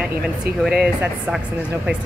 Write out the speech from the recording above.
Can't even see who it is. That sucks, and there's no place to